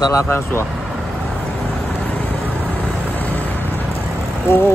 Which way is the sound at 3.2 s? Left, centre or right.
Left.